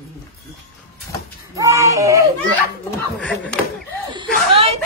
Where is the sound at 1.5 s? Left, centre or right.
Centre.